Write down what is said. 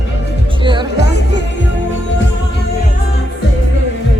Черга.